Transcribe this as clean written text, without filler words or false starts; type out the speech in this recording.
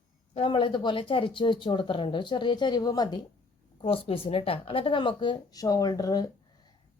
നമ്മളിതുപോലെ ചരിച്ച് വെച്ച് കൊടുത്തിട്ടുണ്ട്. ചെറിയ ചരിവ് മതി ക്രോസ് പീസിന് കേട്ടോ. എന്നിട്ട് നമുക്ക് ഷോൾഡർ